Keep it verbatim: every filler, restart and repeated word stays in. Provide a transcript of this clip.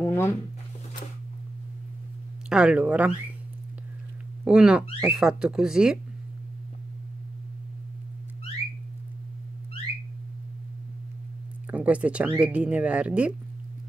Uno. Allora, uno è fatto così, con queste ciambelline verdi.